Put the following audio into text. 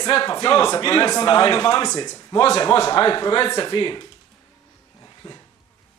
Sretno, fino se provedi Vidimo se onda za 2 mjeseca. Može, može, ajde, provedi se fino.